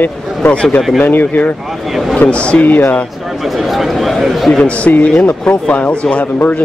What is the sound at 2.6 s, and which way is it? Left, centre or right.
Speech, left.